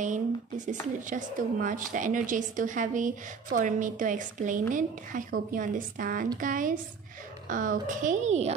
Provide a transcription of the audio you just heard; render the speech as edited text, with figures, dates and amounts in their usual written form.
This is just too much. The energy is too heavy for me to explain it. I hope you understand, guys. Okay.